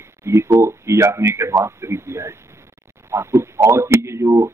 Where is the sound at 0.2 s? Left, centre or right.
Right.